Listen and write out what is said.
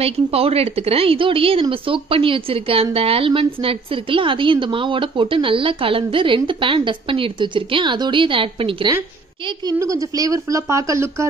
Baking powder எடுத்துக்கிறேன். இதோடயே இதை நம்ம சோக் பண்ணி வச்சிருக்க அந்த ஆல்மண்ட்ஸ் நட்ஸ் இருக்குல்ல, அதையும் இந்த மாவோட போட்டு நல்லா கலந்து 2 பேன் டஸ்ட் பண்ணி எடுத்து வச்சிருக்கேன். அதோடய இதை ஆட் பண்ணிக்கிறேன். கேக் இன்னும் கொஞ்சம் ஃபிளேவர்ஃபுல்லா பார்க்க லுக்கா.